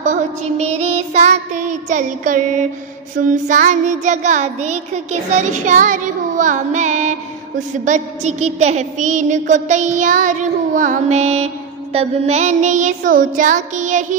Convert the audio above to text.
पहुंची मेरे साथ चलकर। सुनसान जगह देख के सरशार हुआ मैं, उस बच्ची की तहफीन को तैयार हुआ मैं। तब मैंने ये सोचा कि यही।